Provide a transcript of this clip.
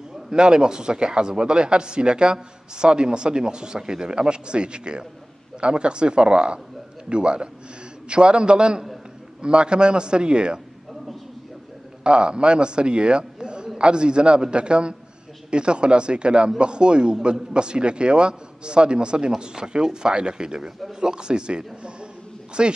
ناڵێ مەخصوصەکەی حەزف بووە، دەڵێ هەر سیلەکە صادی مەسەدی مەخصوصەکەی دەبێت. ئەمەش قسەیەکی کەیە، ئەمە کە قسەی فەڕاء. دووبارە چوارەم دەڵێن ماکە مای مەستەریەیە، مای مەستەریەیە. عەرزی جەنابت دەکەم ئێتە خلاصەی کەلام بەخۆی و بەسیلەکەیەوە صادی مەسەدی مەخصوصەکەی و فاعلەکەی دەبێت. زۆر قسەی سەیر، قسەی.